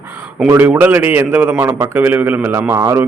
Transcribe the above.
உங்களுடைய உடல் எடையை எந்த விதமான பக்க விளைவுகளும் இல்லாமல் ஆரோக்கிய.